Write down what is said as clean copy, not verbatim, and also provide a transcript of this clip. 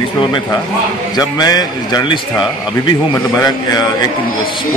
Newspaper में था जब मैं जर्नलिस्ट था, अभी भी हूँ, मतलब मेरा एक।